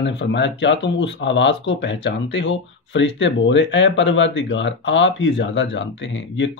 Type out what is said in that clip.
ने फरमाया, क्या तुम उस आवाज़ को पहचानते हो? फरिश्ते बोले, ए परवरदिगार, आप ही ज़्यादा जानते हैं। ये।